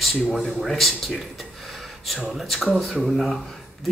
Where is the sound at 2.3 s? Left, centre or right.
Centre.